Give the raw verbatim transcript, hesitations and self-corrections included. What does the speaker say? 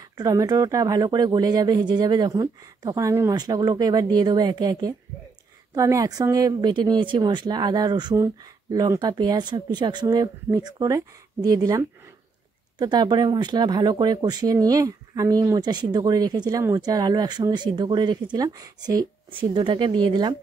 তো টমেটোটা ভালো করে গলে যাবে, ভেজে যাবে যখন, তখন আমি মশলাগুলোকে এবার দিয়ে দেবো একে একে। তো আমি একসঙ্গে বেটে নিয়েছি মশলা, আদা, রসুন, লঙ্কা, পেঁয়াজ সব কিছু একসঙ্গে মিক্স করে দিয়ে দিলাম। তো তারপরে মশলা ভালো করে কষিয়ে নিয়ে আমি মোচা সিদ্ধ করে রেখেছিলাম, মোচা আর আলু একসঙ্গে সিদ্ধ করে রেখেছিলাম, সেই সিদ্ধটাকে দিয়ে দিলাম।